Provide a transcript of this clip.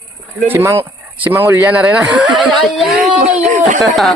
Si Mangulya na rin ah. Ay, ay, ay, ay.